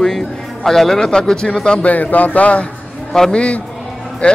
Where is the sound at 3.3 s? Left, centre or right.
Left.